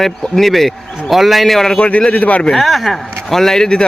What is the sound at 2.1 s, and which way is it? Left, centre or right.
Speech, left.